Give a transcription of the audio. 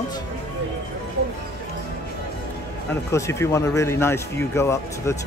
And of course, if you want a really nice view, go up to the top.